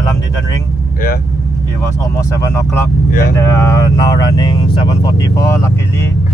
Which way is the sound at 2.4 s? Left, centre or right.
Centre.